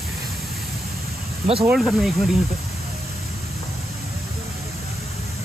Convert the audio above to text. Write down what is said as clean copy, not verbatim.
बस होल्ड करना एक मिनट यहीं पे।